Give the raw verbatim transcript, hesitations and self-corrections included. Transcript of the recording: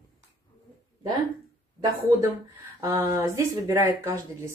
да, доходом. Здесь выбирает каждый для